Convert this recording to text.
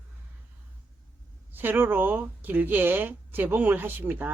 세로로 길게 재봉을 하십니다.